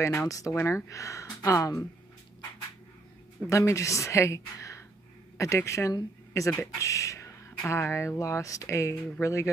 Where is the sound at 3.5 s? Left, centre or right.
Left.